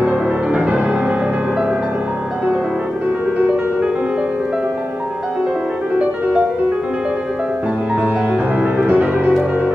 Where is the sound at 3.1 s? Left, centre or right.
Centre.